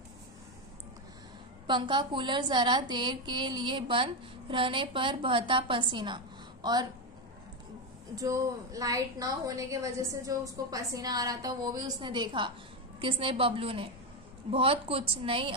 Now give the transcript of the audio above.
पंखा कूलर जरा देर के लिए बंद रहने पर बहता पसीना, और जो लाइट ना होने के वजह से जो उसको पसीना आ रहा था वो भी उसने देखा। किसने? बबलू ने। बहुत कुछ नई।